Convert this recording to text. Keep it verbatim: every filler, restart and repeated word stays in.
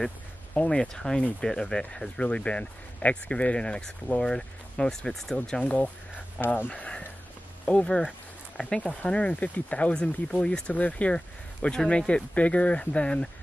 It, only a tiny bit of it has really been excavated and explored. Most of it's still jungle. Um, over, I think, one hundred fifty thousand people used to live here, which would make it bigger than